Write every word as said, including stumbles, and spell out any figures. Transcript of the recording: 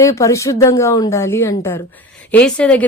పరిశుద్ధంగా ఉండాలి అంటారు. ఏసే దగ్గర.